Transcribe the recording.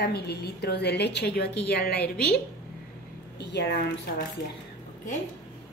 Mililitros de leche, yo aquí ya la herví y ya la vamos a vaciar, ¿ok?